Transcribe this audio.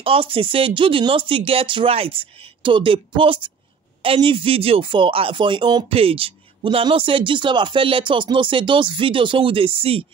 Austin say Judy no still get right to dey post any video for im own page. Una know say Gistlover first let us know say those videos wey we dey see.